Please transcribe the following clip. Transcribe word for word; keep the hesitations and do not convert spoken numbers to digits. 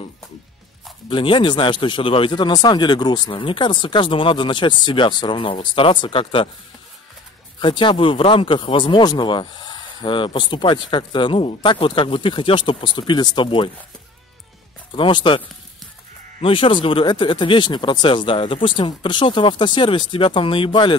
Блин, я не знаю, что еще добавить. Это на самом деле грустно. Мне кажется, каждому надо начать с себя все равно. Вот стараться как-то хотя бы в рамках возможного э, поступать как-то, ну, так вот, как бы ты хотел, чтобы поступили с тобой. Потому что, ну, еще раз говорю, это, это вечный процесс, да. Допустим, пришел ты в автосервис, тебя там наебали.